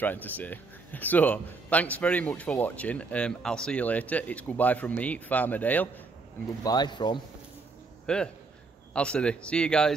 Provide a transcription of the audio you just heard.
Trying to say. So, thanks very much for watching. I'll see you later. It's goodbye from me, Farmer Dale, and goodbye from her. I'll see you guys.